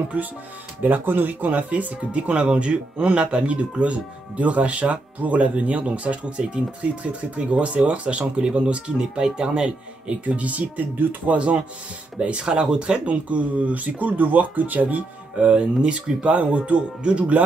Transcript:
En plus, la connerie qu'on a fait, c'est que dès qu'on l'a vendu, on n'a pas mis de clause de rachat pour l'avenir. Donc ça, je trouve que ça a été une très très très très grosse erreur, sachant que Lewandowski n'est pas éternel et que d'ici peut-être 2-3 ans, il sera à la retraite. Donc c'est cool de voir que Xavi n'exclut pas un retour de Jutglà.